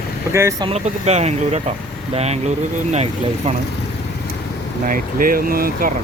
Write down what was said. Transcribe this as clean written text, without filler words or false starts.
അപ്പോൾ ഗൈസ്, നമ്മളിപ്പോൾ ബാംഗ്ലൂർ കേട്ടോ. ബാംഗ്ലൂർ ഒരു നൈറ്റ് ലൈഫാണ്. നൈറ്റിൽ ഒന്ന് കറങ്ങാം.